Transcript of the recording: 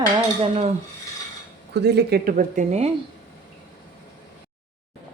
ಇದನ್ನು ಕುದಿಲಿಕ್ಕೆ ಇಟ್ಟು ಬರ್ತೀನಿ.